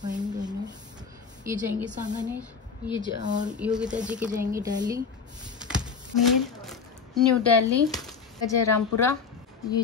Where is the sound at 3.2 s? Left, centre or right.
Right.